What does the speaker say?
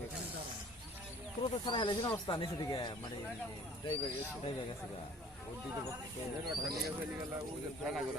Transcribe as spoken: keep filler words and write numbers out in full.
পুরো তো সারা হেলেছেন অবস্থা নিচে দিকে, মানে গেছে গা। ওর দিকে।